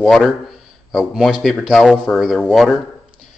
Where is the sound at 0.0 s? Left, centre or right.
Centre.